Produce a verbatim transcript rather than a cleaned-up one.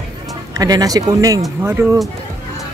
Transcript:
Ada nasi kuning. Waduh.